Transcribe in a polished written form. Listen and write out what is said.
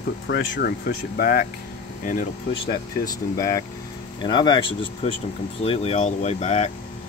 Put pressure and push it back, and it'll push that piston back. And I've actually just pushed them completely all the way back.